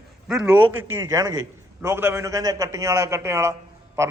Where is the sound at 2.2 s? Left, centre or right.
Right.